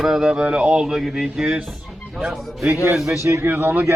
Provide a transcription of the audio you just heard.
Burada böyle olduğu gibi 200, 205'i 210'u.